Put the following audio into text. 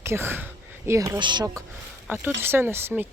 Таких іграшок. А тут все на сміття.